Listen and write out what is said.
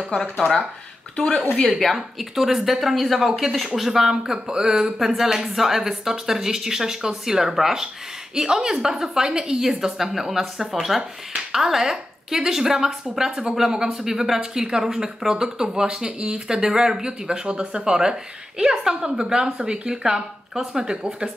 Korektora, który uwielbiam i który zdetronizował. Kiedyś używałam pędzelek z Zoewy 146 Concealer Brush i on jest bardzo fajny i jest dostępny u nas w Sephorze, ale kiedyś w ramach współpracy w ogóle mogłam sobie wybrać kilka różnych produktów właśnie i wtedy Rare Beauty weszło do Sephory i ja stamtąd wybrałam sobie kilka kosmetyków.